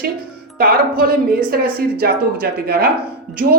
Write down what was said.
তার ফলে মেষ রাশির জাতক জাতিকারা জোর।